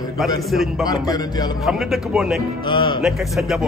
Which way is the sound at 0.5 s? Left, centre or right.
Centre.